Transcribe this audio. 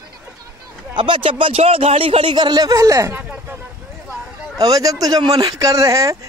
अब्बा चप्पल छोड़, गाड़ी खड़ी कर ले पहले। अबे जब तुझे मना कर रहे हैं।